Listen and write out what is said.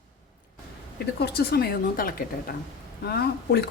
ഇത് കുറച്ച് സമയമൊന്നും തിളക്കട്ടെ കേട്ടോ. ആ പുളി.